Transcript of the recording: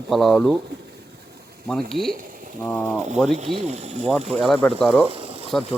పొలాలు మనకి వరికి వాటర్ ఎలా పెడతారో ఒకసారి.